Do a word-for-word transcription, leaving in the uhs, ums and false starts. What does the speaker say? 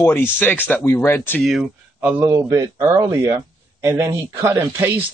forty-six that we read to you a little bit earlier. And then he cut and pasted.